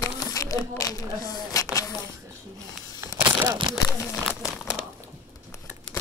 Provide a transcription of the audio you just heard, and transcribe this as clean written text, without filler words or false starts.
Long as he can hold, it's all right. What else does she have? So. Put that up at the top.